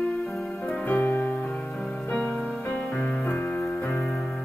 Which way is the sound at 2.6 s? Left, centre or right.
Left.